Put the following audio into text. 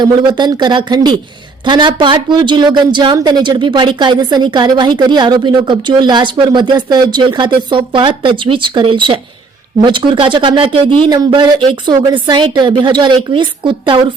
મૂળ વતન કરાખંડી, થાના પાટપુર, જિલ્લો ગંજામ, તેને ઝડપી પાડી કાયદેસરની કાર્યવાહી કરી આરોપીનો કબજો લાજપોર મધ્યસ્થ જેલ ખાતે સોંપવા તજવીજ કરેલ છે. મજકૂર કાચા કામના કેદી નંબર 159/2021 કુત્તા ઉર્ફે.